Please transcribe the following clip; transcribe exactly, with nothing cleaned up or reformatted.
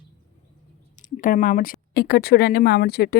ఇక్కడ మామిడి ఇక్కడ చూడండి మామిడి చెట్టు.